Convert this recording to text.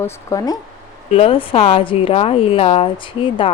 పోసుకొని లో సాజీరా, ఇలాచి,